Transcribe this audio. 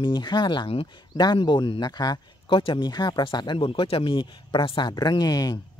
มี 5 หลังด้านบนนะคะ ก็จะมี 5 ปราสาทด้านบนก็จะมีปราสาทระแงง